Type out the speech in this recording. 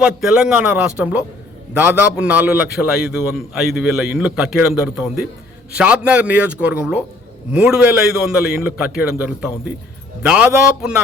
తెలంగాణ రాష్ట్రంలో దాదాపు 4,05,000 ఇండ్లు కట్టేయడం జరుగుతూ ఉంది. షాద్నగర్ నియోజకవర్గంలో 3,500 ఇండ్లు కట్టేయడం జరుగుతూ ఉంది. దాదాపు.